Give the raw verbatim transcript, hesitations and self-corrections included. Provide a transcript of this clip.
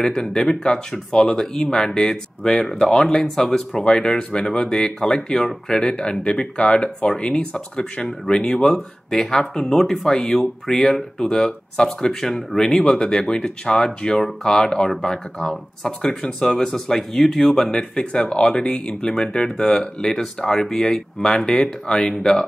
Credit and debit cards should follow the e-mandates, where the online service providers, whenever they collect your credit and debit card for any subscription renewal, they have to notify you prior to the subscription renewal that they are going to charge your card or bank account. Subscription services like YouTube and Netflix have already implemented the latest R B I mandate, and uh,